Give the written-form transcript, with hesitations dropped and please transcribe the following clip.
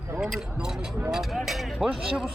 Hoş bir şey bu.